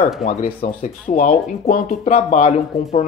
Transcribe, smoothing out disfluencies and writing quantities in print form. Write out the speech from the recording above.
Com agressão sexual enquanto trabalham com pornografia.